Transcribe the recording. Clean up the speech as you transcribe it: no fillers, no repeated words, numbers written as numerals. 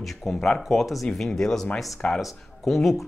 De comprar cotas e vendê-las mais caras com lucro.